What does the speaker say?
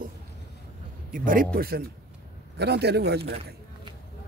You bari person. Karon Telugu voice barakai.